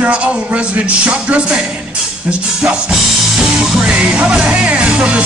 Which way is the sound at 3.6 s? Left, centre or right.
Centre.